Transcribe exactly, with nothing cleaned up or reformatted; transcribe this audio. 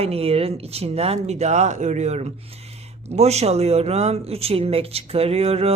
Aynı yerin içinden bir daha örüyorum. Boşalıyorum. üç ilmek çıkarıyorum.